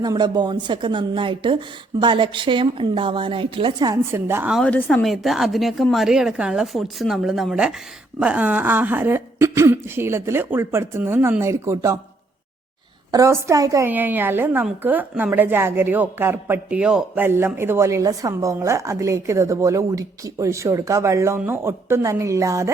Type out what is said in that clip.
നമ്മുടെ ബോൺസൊക്കെ നന്നായിട്ട് ബലക്ഷയം ഉണ്ടാവാനായിട്ടുള്ള ചാൻസ് ഉണ്ട്. ആ ഒരു സമയത്ത് അതിനെയൊക്കെ മറികടക്കാനുള്ള ഫുഡ്സ് നമ്മൾ നമ്മുടെ ആഹാര ശീലത്തിൽ ഉൾപ്പെടുത്തുന്നത് നന്നായിരിക്കും കേട്ടോ. റോസ്റ്റായി കഴിഞ്ഞ് കഴിഞ്ഞാൽ നമുക്ക് നമ്മുടെ ജാഗരിയോ കർപ്പട്ടിയോ വെല്ലം ഇതുപോലെയുള്ള സംഭവങ്ങൾ അതിലേക്ക് ഇതുപോലെ ഉരുക്കി ഒഴിച്ചു കൊടുക്കുക. വെള്ളമൊന്നും ഒട്ടും തന്നെ ഇല്ലാതെ.